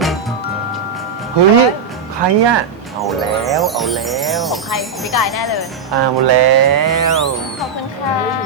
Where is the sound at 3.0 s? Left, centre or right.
Centre.